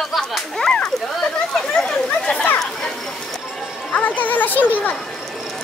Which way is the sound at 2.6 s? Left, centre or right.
Centre.